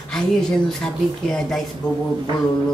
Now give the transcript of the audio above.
Aí a gente não sabia que ia dar esse bololô.